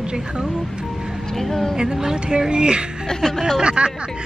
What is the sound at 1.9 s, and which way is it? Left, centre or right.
Speech, right.